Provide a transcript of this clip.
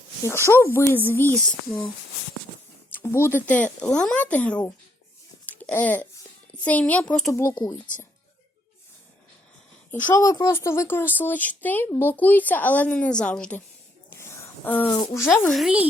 Якщо ви, звісно, будете ламати гру, це ім'я просто блокується. Якщо ви просто використали чити, блокується, але не назавжди. Уже в грі.